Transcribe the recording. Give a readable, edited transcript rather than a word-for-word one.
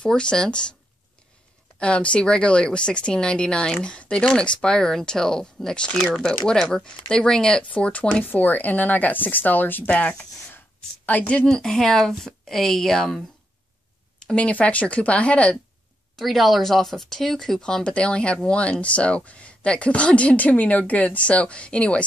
4 cents. See, regularly it was $16.99. They don't expire until next year, but whatever. They ring at $4.24, and then I got $6 back. I didn't have a manufacturer coupon. I had a $3 off of two coupon, but they only had one, so that coupon didn't do me no good. So anyway,